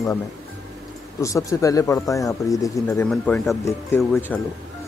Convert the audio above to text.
मैं। तो सबसे पहले पड़ता है यहाँ पर ये देखिए नरीमन पॉइंट, आप देखते हुए चलो।